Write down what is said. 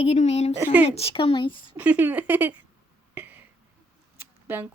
Girmeyelim, sonra çıkamayız. Ben.